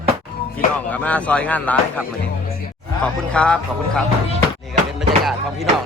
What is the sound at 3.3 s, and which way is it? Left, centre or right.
Speech, centre.